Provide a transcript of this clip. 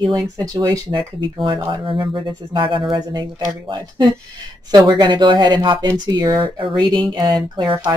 Healing situation that could be going on. Remember, this is not going to resonate with everyone. So we're going to go ahead and hop into your reading and clarify.